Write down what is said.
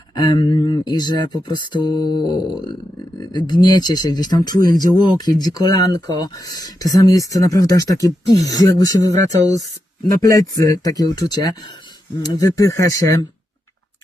I że po prostu gniecie się gdzieś tam, czuję, gdzie łokieć, gdzie kolanko. Czasami jest to naprawdę aż takie puf, jakby się wywracał na plecy, takie uczucie. Wypycha się.